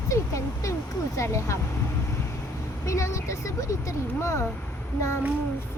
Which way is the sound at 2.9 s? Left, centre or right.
Left.